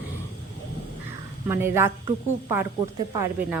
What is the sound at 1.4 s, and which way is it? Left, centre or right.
A woman's voice, centre.